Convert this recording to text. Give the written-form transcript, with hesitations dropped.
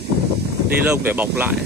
Ni lông để bọc lại.